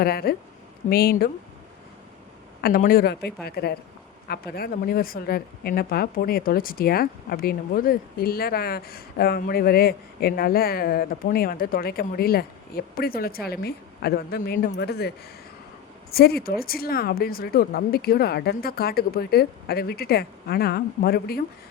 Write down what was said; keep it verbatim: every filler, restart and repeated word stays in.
வராரு. மீண்டும் அந்த முனிவரை போய் பார்க்குறாரு. அப்போ தான் அந்த முனிவர் சொல்கிறார், என்னப்பா பூனையை தொலைச்சிட்டியா அப்படின்னும்போது, இல்லை முனிவரே, என்னால் அந்த பூனையை வந்து தொலைக்க முடியல, எப்படி தொலைச்சாலுமே அது வந்து மீண்டும் வருது. சரி தொலைச்சிடலாம் அப்படின்னு சொல்லிட்டு ஒரு நம்பிக்கையோடு அடர்ந்த காட்டுக்கு போயிட்டு அதை விட்டுட்டேன். ஆனால் மறுபடியும்.